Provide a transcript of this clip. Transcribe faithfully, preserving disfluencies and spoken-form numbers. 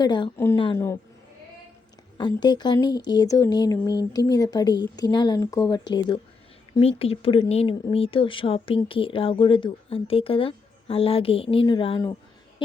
ఇక్కడ ఉన్నాను. అంతేకానీ ఏదో నేను మీ ఇంటిమీద పడి తినాలనుకోవట్లేదు. మీకు ఇప్పుడు నేను మీతో షాపింగ్ కి రాకూడదు అంతేకదా? అలాగే నేను రాను.